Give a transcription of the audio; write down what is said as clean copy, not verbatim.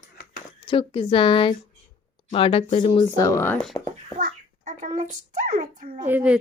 Çok güzel. Bardaklarımız da var. Evet.